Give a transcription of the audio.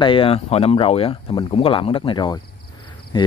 Đây hồi năm rồi á thì mình cũng có làm cái đất này rồi. Thì